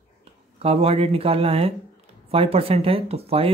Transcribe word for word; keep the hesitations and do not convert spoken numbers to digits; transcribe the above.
Carbohydrate निकालना है, five percent है तो फाइव।